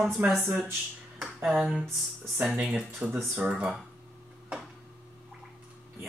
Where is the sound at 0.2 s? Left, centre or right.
Right.